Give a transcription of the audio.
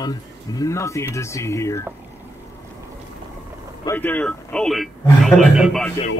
Nothing to see here. Right there. Hold it. Don't let that bot get away.